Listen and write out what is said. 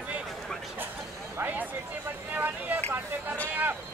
भाई सीटी बजने वाली है, बातें कर रहे हैं आप।